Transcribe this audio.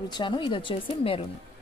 ఇచ్చాను. ఇది వచ్చేసి మెరూన్.